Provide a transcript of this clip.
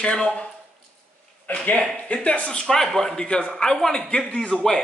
Channel. Again, hit that subscribe button because I want to give these away.